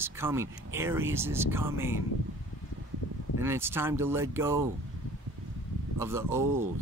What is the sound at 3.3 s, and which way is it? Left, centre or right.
Speech, centre.